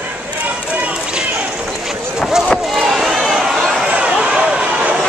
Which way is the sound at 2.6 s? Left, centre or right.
Centre.